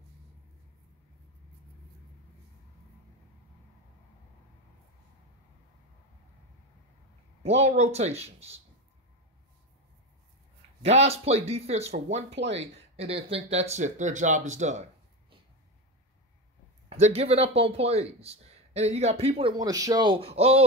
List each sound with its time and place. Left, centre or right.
7.4 s speech: right
10.8 s speech: right
16.9 s speech: right